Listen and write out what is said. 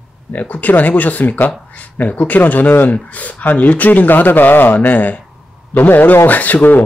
네, 쿠키런 해보셨습니까? 네, 쿠키런 저는 한 일주일인가 하다가, 네, 너무 어려워가지고.